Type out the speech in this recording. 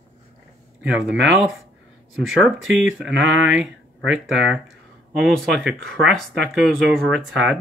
You have the mouth, some sharp teeth, an eye right there, almost like a crest that goes over its head.